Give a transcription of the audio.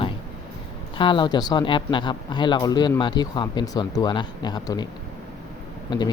ถ้าเราจะซ่อนแอปนะครับ ให้เราเลื่อนมาที่ความเป็นส่วนตัวนะครับ ตัวนี้ มันจะมี